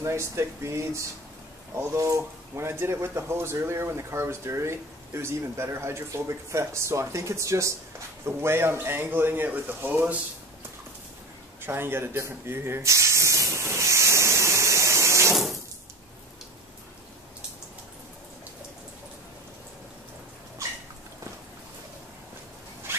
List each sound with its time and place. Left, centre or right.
0.0 s speech: right
11.6 s spray: right
22.9 s zipper: right